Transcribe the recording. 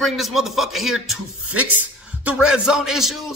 Bring this motherfucker here to fix the red zone issues?